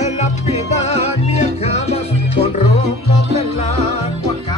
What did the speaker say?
La pida viejadas con rumbo de la.